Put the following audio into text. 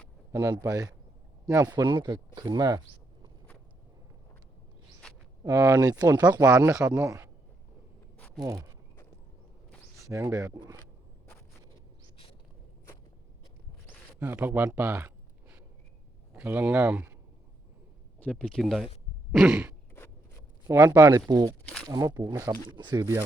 อันนั้นไป ยามฝนมันก็ขึ้นมา นี่ต้นผักหวานนะครับเนาะ โอ้ แสงแดด ผักหวานป่า กำลังงาม เก็บไปกินได้ ผักหวานป่านี่ปลูก เอามาปลูกนะครับ ซื้อเบี้ย